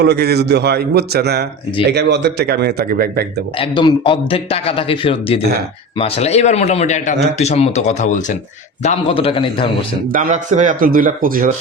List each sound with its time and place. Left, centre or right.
0.0 s speech: right
3.6 s a man's voice: centre
10.1 s speech: right